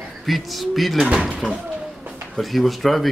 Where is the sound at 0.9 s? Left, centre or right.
Centre.